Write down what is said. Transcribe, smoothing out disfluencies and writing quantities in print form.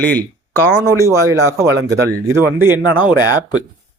காணொளி வாயிலாக வழங்குதல். இது வந்து என்னன்னா ஒரு ஆப்பு.